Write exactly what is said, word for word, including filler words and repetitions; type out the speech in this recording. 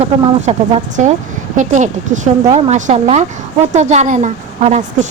ছোট মামার সাথে যাচ্ছে হেঁটে হেঁটে, কি সুন্দর মাশাআল্লাহ। ও তো জানে না ওর আজকে।